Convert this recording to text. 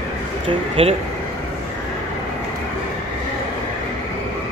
Two, hit it.